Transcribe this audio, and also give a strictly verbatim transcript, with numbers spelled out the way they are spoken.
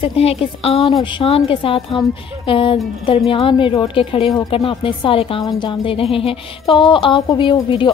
सकते हैं किस आन और शान के साथ हम दरमियान में रोड के खड़े होकर ना अपने सारे काम अंजाम दे रहे हैं। तो आपको भी वो वीडियो।